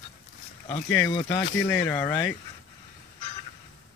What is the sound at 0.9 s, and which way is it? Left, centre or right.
Speech, centre.